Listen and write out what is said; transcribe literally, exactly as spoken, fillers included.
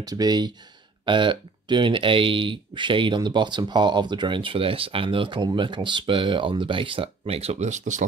To be uh, doing a shade on the bottom part of the drones for this, and the little metal spur on the base that makes up the, the slot.